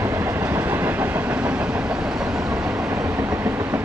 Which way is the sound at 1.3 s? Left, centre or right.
Right.